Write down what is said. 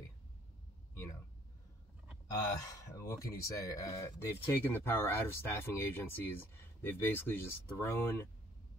You know, what can you say? They've taken the power out of staffing agencies. They've basically just thrown